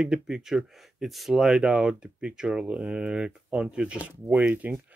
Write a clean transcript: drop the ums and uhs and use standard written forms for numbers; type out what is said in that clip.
The picture, it slide out the picture onto just waiting.